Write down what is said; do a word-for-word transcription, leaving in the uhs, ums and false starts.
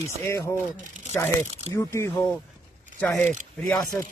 ए हो, चाहे यूटी हो, चाहे रियासत।